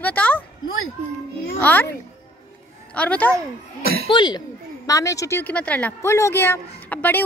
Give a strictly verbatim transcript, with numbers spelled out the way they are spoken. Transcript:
बताओ। और और बताओ। पुल, पा में छोटी की मात्रा ला, पुल हो गया। अब बड़े।